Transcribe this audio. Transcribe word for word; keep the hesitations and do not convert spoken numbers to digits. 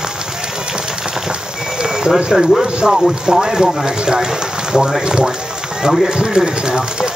So let's say we'll start with five on the next game, on the next point, and we get two minutes now.